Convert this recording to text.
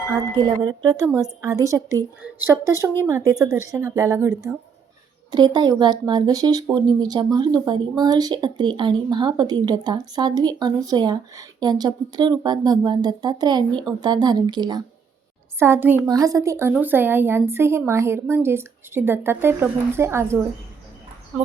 आत गेल्यावर प्रथमच आदिशक्ती सप्तशृंगी मातेचं दर्शन आपल्याला घडतं. त्रेतायुगात मार्गशीर्ष पौर्णिमेच्या भर दुपारी महर्षी अत्री आणि महापतिव्रता साध्वी अनुसया यांच्या पुत्ररूपात भगवान दत्तात्रयांनी अवतार धारण केला. साध्वी महासती अनुसया यांचे हे माहेर म्हणजेच श्री दत्तात्रय प्रभूंचे आजोळ.